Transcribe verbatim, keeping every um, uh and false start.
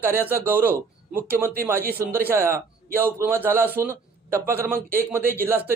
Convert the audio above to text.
कार्याचा गौरव मुख्यमंत्री माझी सुंदर शाळा या उपक्रमात झाला असून टप्पा क्रमांक एक मध्ये जिल्हास्तरीय.